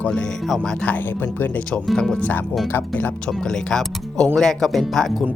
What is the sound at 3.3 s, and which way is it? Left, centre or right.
Speech, centre.